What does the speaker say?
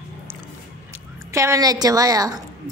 কেমন হয়েছে বলো?